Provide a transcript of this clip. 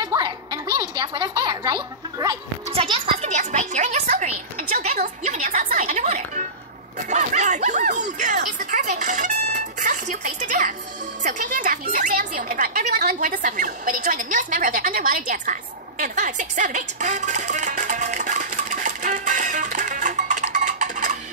Water, and we need to dance where there's air, right? Right. So our dance class can dance right here in your submarine. And Joe Bangles, you can dance outside underwater. All right, woohoo, yeah! It's the perfect substitute place to dance. So Pinky and Daphne zip, jam, zoomed and brought everyone on board the submarine, where they joined the newest member of their underwater dance class. And 5, 6, 7, 8.